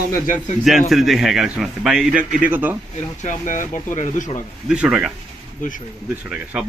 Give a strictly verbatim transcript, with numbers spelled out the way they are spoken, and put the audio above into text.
আপনার জেন্টসের। জেন্টসের যে, হ্যাঁ, কালেকশন আছে। ভাই, এটা এটা কত? এটা হচ্ছে আপনার বর্তমানে এটা দুশো টাকা। দুশো টাকা। দুইশো। দুশো টাকা সব।